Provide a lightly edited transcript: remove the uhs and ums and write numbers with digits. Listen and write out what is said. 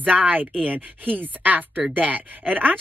Reside in. He's after that. And I